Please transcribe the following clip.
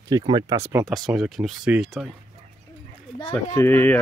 Aqui como é que tá as plantações aqui no sítio aí. Isso aqui é